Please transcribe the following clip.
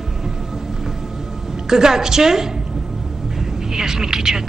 Կգաք, չէ՞։ Ես մի քիչ հետո։